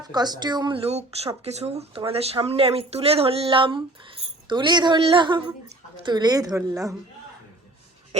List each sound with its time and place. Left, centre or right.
0.0 s speech: centre